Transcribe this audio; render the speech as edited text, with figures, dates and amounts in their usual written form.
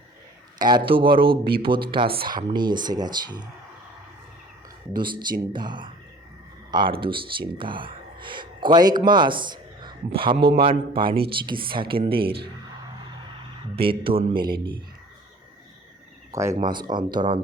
এত বড় বিপদটা সামনেই এসে গেছে। দুশ্চিন্তা আর দুশ্চিন্তা। কয়েক মাস ভ্রাম্যমাণ প্রাণী চিকিৎসা কেন্দ্রের বেতন মেলেনি। কয়েক মাস অন্তর।